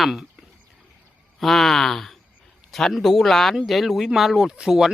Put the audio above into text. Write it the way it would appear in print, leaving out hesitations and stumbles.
ำ ฉันดูหลานยายหลุยมารดสวน